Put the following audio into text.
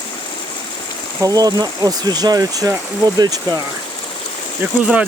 Холодна освіжаюча водичка, яку з